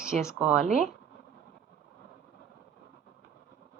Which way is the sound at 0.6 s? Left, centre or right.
Right.